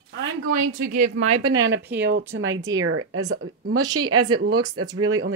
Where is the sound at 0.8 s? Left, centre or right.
Right.